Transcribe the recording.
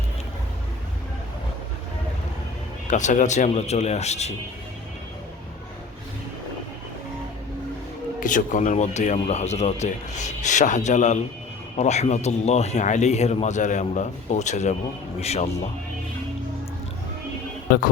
কাছাকাছি আমরা চলে আসছি। কিছুক্ষণের মধ্যেই আমরা হযরতে শাহজালাল রহমতুল্লাহ আলাইহির মাজারে আমরা পৌঁছে যাব ইনশাআল্লাহ।